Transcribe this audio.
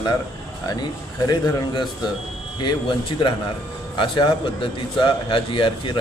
आणि खरे धरणग्रस्त हे वंचित राहणार, अशा पद्धतीचा ह्या GRची.